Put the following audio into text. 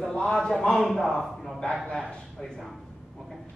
A large amount of backlash, for example. Okay.